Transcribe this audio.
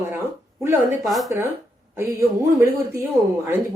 வரான். உள்ள வந்து பாக்குறான், ஐயோ 3 மெழுகுவர்த்தியும் அணைஞ்சு.